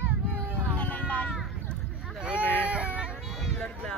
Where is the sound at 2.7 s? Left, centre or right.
Right.